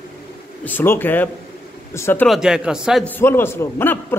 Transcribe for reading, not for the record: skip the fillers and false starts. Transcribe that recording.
श्लोक है 17 अध्याय का, शायद 16वां श्लोक, मना।